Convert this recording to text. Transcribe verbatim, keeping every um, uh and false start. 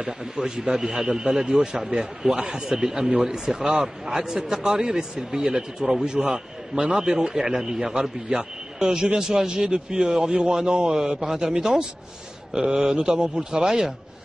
أن أعجب بهذا البلد وشعبه وأحس بالأمن والاستقرار، عكس التقارير السلبية التي تروجها منابر إعلامية غربية. Je viens sur Alger depuis environ un an par intermittence, notamment pour le travail.